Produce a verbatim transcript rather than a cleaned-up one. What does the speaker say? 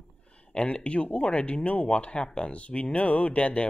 And you already know what happens. We know that there